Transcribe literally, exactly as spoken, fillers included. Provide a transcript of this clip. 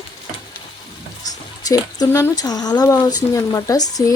చెప్తున్నాను, చాలా బాగా వచ్చింది అనమాట. సేమ్.